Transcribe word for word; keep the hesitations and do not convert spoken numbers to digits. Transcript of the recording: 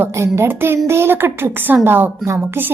എന്റെ അടുത്ത് എന്തേലൊക്കെ ട്രിക്സ് ഉണ്ടാവും നമുക്ക്.